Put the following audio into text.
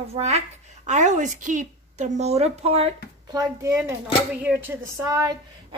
Rack. I always keep the motor part plugged in and over here to the side.